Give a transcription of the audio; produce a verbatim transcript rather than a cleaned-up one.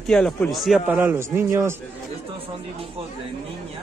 Aquí a la policía para los niños. Estos son dibujos de niñas.